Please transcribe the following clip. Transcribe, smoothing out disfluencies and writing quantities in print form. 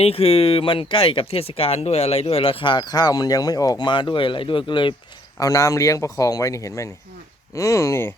นี่คือมันใกล้กับเทศกาลด้วยอะไรด้วยราคาข้าวมันยังไม่ออกมาด้วยอะไรด้วยก็เลยเอาน้ำเลี้ยงประคองไว้นี่เห็นไหมนี่ นี่